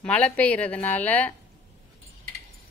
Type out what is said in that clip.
மழை பெய்யறதுனால.